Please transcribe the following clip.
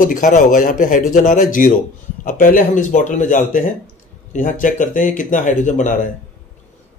दिखा रहा होगा यहाँ पे हाइड्रोजन आ रहा है 0। अब पहले हम इस बॉटल में डालते हैं, तो यहाँ चेक करते हैं ये कितना हाइड्रोजन बना रहा है।